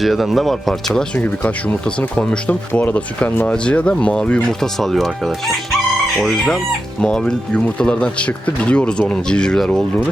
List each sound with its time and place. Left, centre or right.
0.0 s speech: centre
1.1 s speech: left
4.8 s speech: centre
6.3 s speech: centre